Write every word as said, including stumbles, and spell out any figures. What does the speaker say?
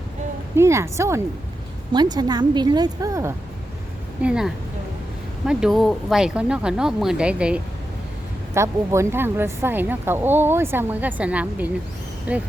นี่น่ะโซนเหมือนสนามบินเลยเธอ นี่น่ะ มาดูไว้ก่อนเนาะค่ะเนาะมื้อใดๆกลับอุบลทางรถไฟเนาะค่ะโอ้ยซ้ำเหมือนกับสนามบินเลย